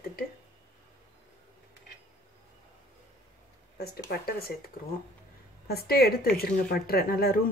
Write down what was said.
எடுத்துட்டு ஃபஸ்ட்டு பட்டரை சேர்த்துக்குருவோம். ஃபஸ்ட்டே எடுத்து வச்சுருங்க பட்டரை, நல்லா ரூம்.